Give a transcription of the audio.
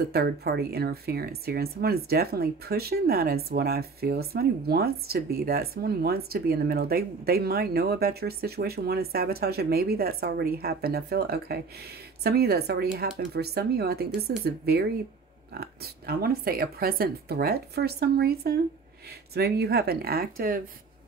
The third party interference here, and someone is definitely pushing that is what I feel. Somebody wants to be that. Someone wants to be in the middle. They might know about your situation, want to sabotage it. Maybe that's already happened. I feel okay. Some of you, that's already happened. For some of you, I think this is a very, I want to say a present threat for some reason. So maybe you have an active